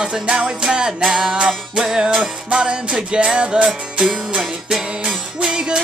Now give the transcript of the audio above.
And now he's mad now. We're modding together, do anything we could.